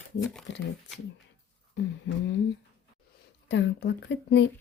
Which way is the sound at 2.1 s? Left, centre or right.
Left.